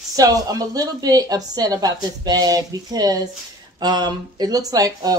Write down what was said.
So I'm a little bit upset about this bag because it looks like a